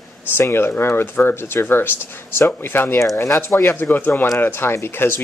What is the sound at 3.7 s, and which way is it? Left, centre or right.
Speech, left.